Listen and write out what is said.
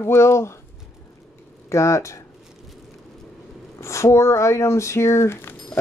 Got 4 items here.